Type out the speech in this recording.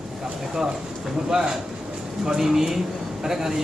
ครับแล้วก็สมมติว่ากรณีนี้พนักงาน